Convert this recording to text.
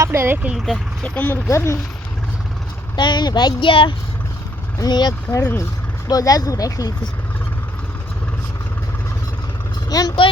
આપણે રાખી લીધા. એક અમારું ઘરનું, ત્રણ ભાગ્યા અને એક ઘરનું. બહુ જાજુ રાખી લીધું એમ કોઈ.